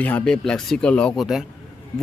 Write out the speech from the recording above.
यहाँ पे प्लेक्सी का लॉक होता है।